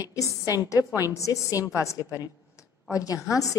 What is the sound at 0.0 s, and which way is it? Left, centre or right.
A woman's voice, left.